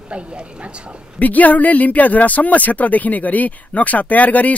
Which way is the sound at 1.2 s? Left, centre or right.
Left.